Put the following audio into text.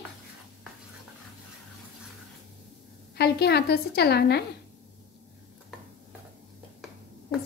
हल्के हाथों से चलाना है।